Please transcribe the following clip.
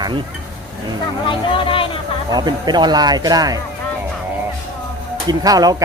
าร สั่งไรเดอร์ได้นะคะ อ๋อเป็นออนไลน์ก็ได้อ๋อ กินข้าวแล้ว